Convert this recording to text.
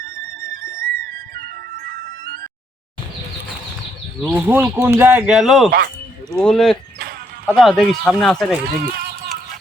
রুহুল কোন জায়গায় গেল? রুহুলের আচ্ছা দেখি সামনে আছে নাকি দেখি।